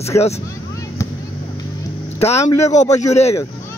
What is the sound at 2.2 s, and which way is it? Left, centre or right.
Speech, left.